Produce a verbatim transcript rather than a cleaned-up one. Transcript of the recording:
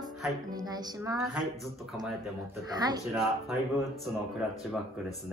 はい、お願いします。はい、ずっと構えて持ってたこちら、ファイブウッズのクラッチバッグですね。